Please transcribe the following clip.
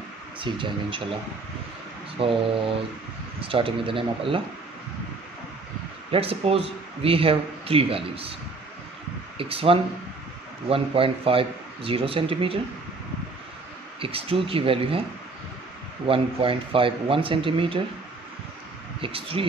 सीख जाएंगे इंशाल्लाह। So starting with the name of Allah. Let's suppose we have three values, x1 1.50 centimeter, x2 की value है 1.51 centimeter, x3।